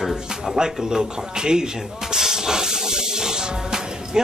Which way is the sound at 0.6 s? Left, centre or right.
Right.